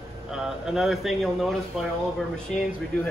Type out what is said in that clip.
Another thing you'll notice by all of our machines, we do